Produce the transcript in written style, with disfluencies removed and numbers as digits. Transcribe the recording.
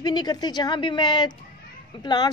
भी नहीं करती, जहाँ भी मैं प्लांट्स।